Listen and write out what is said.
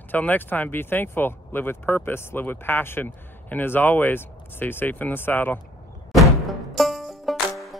Till next time, be thankful, live with purpose, live with passion, and as always, stay safe in the saddle.